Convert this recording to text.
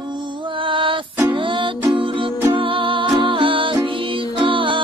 ასე.